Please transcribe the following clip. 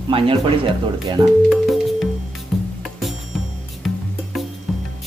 മഞ്ഞൾപ്പൊടി ചേർത്ത് കൊടുക്കുകയാണ്.